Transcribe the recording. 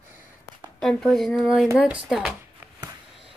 And personally next down.